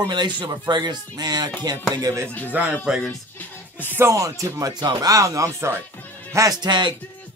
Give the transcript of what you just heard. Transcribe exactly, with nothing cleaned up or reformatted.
Formulation of a fragrance, man, I can't think of it. It's a designer fragrance. It's so on the tip of my tongue, but I don't know. I'm sorry. Hashtag.